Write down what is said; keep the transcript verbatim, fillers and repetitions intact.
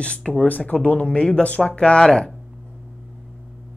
Distorça que eu dou no meio da sua cara.